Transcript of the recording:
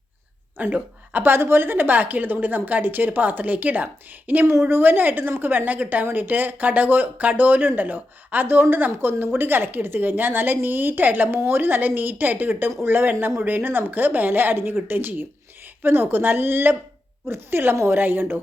കണ്ടോ? അപ്പോൾ അതുപോലെ തന്നെ ബാക്കിയുള്ളത് കൊണ്ട് നമുക്ക് അടിച്ചൊരു പാത്രത്തിലേക്ക് ഇടാം. ഇനി മുഴുവനായിട്ട് നമുക്ക് വെണ്ണ കിട്ടാൻ വേണ്ടിയിട്ട് കടോലുണ്ടല്ലോ, അതുകൊണ്ട് നമുക്കൊന്നും കൂടി കലക്കിയെടുത്ത് കഴിഞ്ഞാൽ നല്ല നീറ്റായിട്ടുള്ള മോര് നല്ല നീറ്റായിട്ട് കിട്ടും. ഉള്ള വെണ്ണ മുഴുവനും നമുക്ക് മേലെ അടിഞ്ഞ് കിട്ടുകയും ചെയ്യും. ഇപ്പോൾ നോക്കൂ, നല്ല വൃത്തിയുള്ള മോരായി കണ്ടോ.